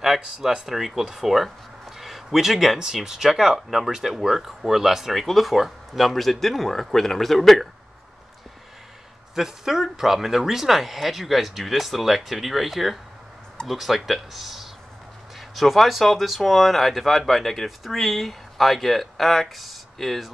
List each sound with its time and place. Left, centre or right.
0.0 s speech: centre
9.3 s speech: centre